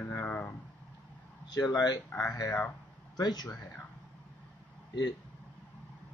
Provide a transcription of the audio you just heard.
And just like I have facial hair. It.